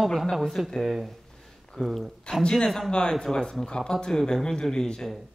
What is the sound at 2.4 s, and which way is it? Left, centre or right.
Speech, centre.